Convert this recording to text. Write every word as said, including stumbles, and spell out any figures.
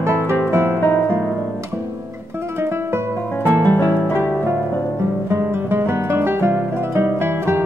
(no speech)